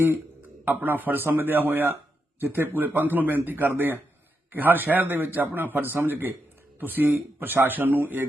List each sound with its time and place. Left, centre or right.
0.6 s a man's voice: right